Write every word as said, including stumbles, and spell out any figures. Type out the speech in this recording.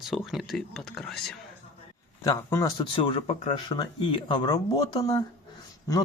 Сохнет, и подкрасим. Так, у нас тут все уже покрашено и обработано. Но